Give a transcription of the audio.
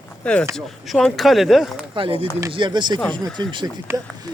Evet. Şu an kalede. Kale dediğimiz yerde 800 metre yükseklikte.